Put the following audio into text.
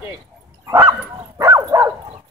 (no speech)